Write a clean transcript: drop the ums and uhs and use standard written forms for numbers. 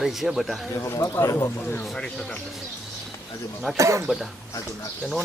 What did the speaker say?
છે બટા, નાખી દો ને બટા કે નો.